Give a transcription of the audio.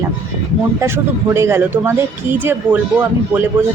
মনটা শুধু ভরে গেল। তোমাদের কী যে বলবো আমি বলে বোঝাতে।